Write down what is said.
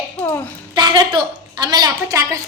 ತಗತ್ತು. ಆಮೇಲೆ ಅಪ್ಪ ಚಾಕಸ್.